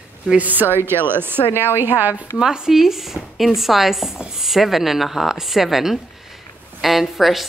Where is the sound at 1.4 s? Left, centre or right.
Left.